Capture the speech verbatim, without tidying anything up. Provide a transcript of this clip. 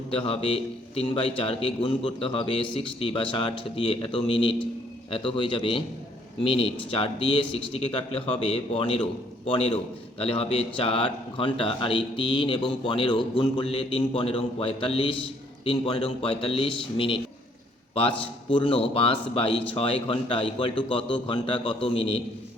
করতে হবে তিন বাই চারকে গুণ করতে হবে সিক্সটি বা ষাট দিয়ে, এত মিনিট, এত হয়ে যাবে মিনিট। চার দিয়ে সিক্সটিকে কাটলে হবে পনেরো, পনেরো, তাহলে হবে চার ঘন্টা। আর এই তিন এবং পনেরো গুণ করলে তিন পনেরো পঁয়তাল্লিশ, তিন পনেরো পঁয়তাল্লিশ মিনিট। পাঁচ পূর্ণ পাঁচ বাই ছয় ঘন্টা ইকুয়াল টু কত ঘন্টা কত মিনিট?